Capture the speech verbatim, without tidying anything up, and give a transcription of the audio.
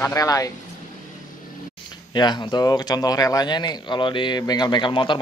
Relay. Ya, untuk contoh relanya nih, kalau di bengkel-bengkel motor.